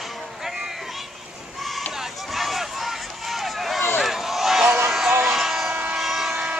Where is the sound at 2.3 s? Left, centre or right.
Centre.